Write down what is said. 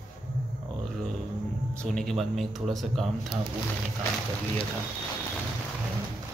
और सोने के बाद में थोड़ा सा काम था, वो मैंने काम कर लिया था।